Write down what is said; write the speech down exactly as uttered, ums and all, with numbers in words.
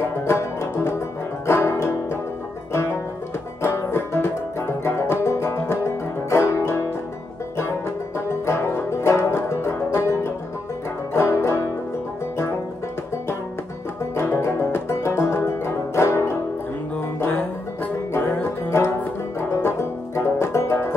I'm going back to where I come from.